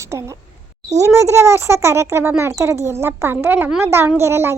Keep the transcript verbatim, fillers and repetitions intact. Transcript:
ಅಷ್ಟೇ. ಈ ಮುದ್ರೆ ವರ್ಷ ಕಾರ್ಯಕ್ರಮ ಮಾಡ್ತಿರೋದು ಎಲ್ಲಪ್ಪ ಅಂದರೆ ನಮ್ಮ ದಾವಣಗೆರೆಯಲ್ಲಿ.